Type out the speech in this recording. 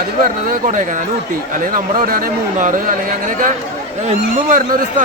ആദ്യം വരുന്നത് കൊടൈക്കനാൽ, ഊട്ടി, അല്ലെങ്കിൽ നമ്മുടെ അവിടെയാണെങ്കിൽ മൂന്നാറ്, അല്ലെങ്കിൽ അങ്ങനെയൊക്കെ എന്നും വരുന്ന ഒരു സ്ഥലം.